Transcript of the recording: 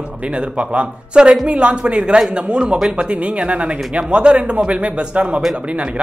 அப்படின்னு எதிர்பார்க்கலாம். So Redmi launch பண்ணியிருக்கிற இந்த மூணு மொபைல் பத்தி நீங்க என்ன நினைக்கிறீங்க? மொதல் ரெண்டு மொபைலுமே பெஸ்டான மொபைல் அப்படின்னு நினைக்கிறேன்.